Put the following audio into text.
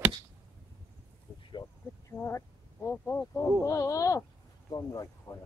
Good shot. Good shot. Go, go, go, go. Gone right.